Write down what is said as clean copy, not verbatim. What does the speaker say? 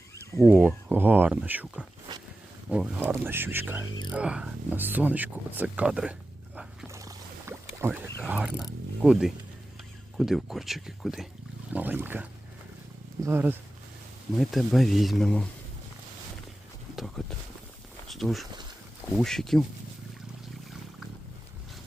О, гарна щука. Ой, гарна щучка. На сонечку оце кадри. Ой, яка гарна. Куди? Куди в корчики, куди? Маленька. Зараз ми тебе візьмемо. Так от, вздовж кущиків.